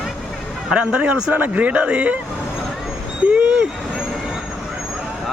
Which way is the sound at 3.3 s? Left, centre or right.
Centre.